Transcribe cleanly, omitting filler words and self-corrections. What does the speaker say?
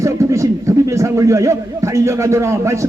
부르신 부름의 상을 위하여 달려가노라. 말씀.